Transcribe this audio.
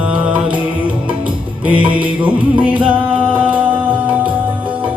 ഏകുന്നിതാ.